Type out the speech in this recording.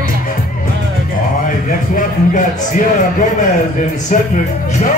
All right, next up we got Sierra Gomez and Cedric Jones.